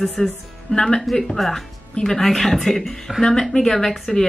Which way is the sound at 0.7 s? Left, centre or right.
Centre.